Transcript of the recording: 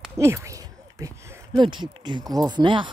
Eh oui, le duc du Grosvenor.